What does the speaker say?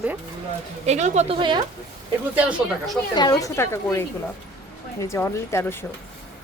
এগুলো কত ভাইয়া? এগুলো 1300 টাকা, সব। 1300 টাকা করে এগুলো। এই যে অনলি 1300।